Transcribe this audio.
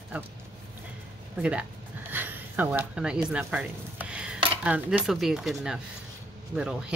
Oh, look at that. Oh well, I'm not using that part anymore. This will be a good enough little